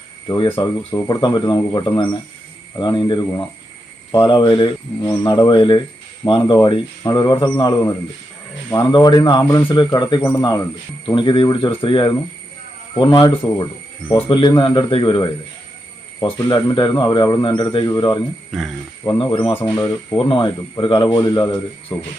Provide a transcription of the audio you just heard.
രോഗിയെ സുഖപ്പെടുത്താൻ പറ്റും നമുക്ക് പെട്ടെന്ന് തന്നെ. അതാണ് ഇതിന്റെ ഒരു ഗുണം. പാലാവയൽ, നടവയൽ, മാനന്തവാടി, അങ്ങനെ ഒരുപാട് സ്ഥലത്ത് നിന്ന് ആൾ വന്നിട്ടുണ്ട്. മാനന്തവാടിയിൽ നിന്ന് ആംബുലൻസിൽ കടത്തി കൊണ്ടുവന്ന ആളുണ്ട്. തുണിക്ക് തീ പിടിച്ച ഒരു സ്ത്രീയായിരുന്നു, പൂർണ്ണമായിട്ട് സുഖപ്പെട്ടു. ഹോസ്പിറ്റലിൽ നിന്ന് എന്റെ അടുത്തേക്ക് വരുവായത്. ഹോസ്പിറ്റലിൽ അഡ്മിറ്റ് ആയിരുന്നു. അവർ അവിടെ നിന്ന് എന്റെ അടുത്തേക്ക് വിവരം അറിഞ്ഞ് വന്ന് ഒരു മാസം കൊണ്ട് അവർ പൂർണ്ണമായിട്ടും ഒരു കല പോലും ഇല്ലാതെ അവർ സുഖപ്പെട്ടു.